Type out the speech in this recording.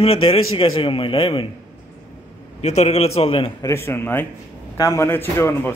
तिमीलाई धेरै सिकाइसकेँ मैले है बहिनी, यो तरिकाले चल्दैन रेस्टुरेन्टमा है। काम भनेको छिटो गर्नुपर्छ।